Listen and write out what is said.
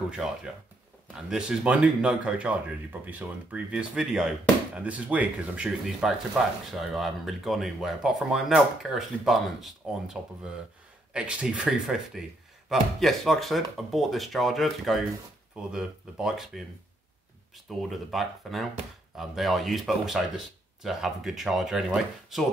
Charger. And this is my new NOCO charger, as you probably saw in the previous video. And this is weird because I'm shooting these back to back, so I haven't really gone anywhere, apart from I'm now precariously balanced on top of a XT350. But yes, like I said, I bought this charger to go for the bikes being stored at the back for now. They are used, but also this to have a good charger anyway. Saw